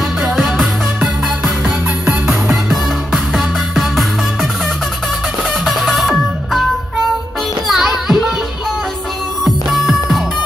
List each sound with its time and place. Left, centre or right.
0.2 s music: centre
2.0 s music: centre
2.5 s music: centre
5.5 s music: centre
7.6 s music: centre
9.4 s music: centre